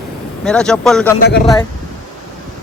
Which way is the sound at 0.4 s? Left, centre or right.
Centre.